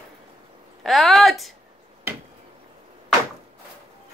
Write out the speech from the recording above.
Out!